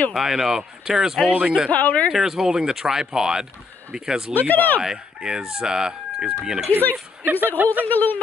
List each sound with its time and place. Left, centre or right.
0.1 s speech: centre
1.7 s speech: left
2.0 s speech: centre
4.3 s speech: left
4.8 s speech: centre
6.7 s speech: left
7.2 s a woman's voice: right
7.8 s speech: left